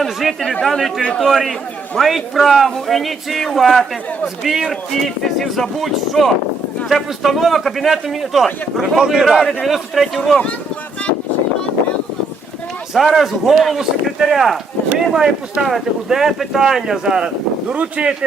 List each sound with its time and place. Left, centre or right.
0.0 s speech: centre
4.9 s speech: centre
13.1 s speech: centre
17.7 s speech: right